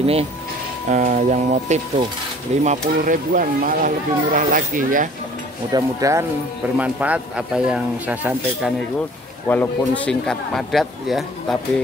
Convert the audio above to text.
Ini yang motif tuh 50 ribuan, malah lebih murah lagi ya. Mudah-mudahan bermanfaat apa yang saya sampaikan itu, walaupun singkat padat ya, tapi.